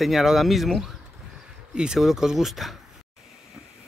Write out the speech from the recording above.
Enseñar ahora mismo y seguro que os gusta.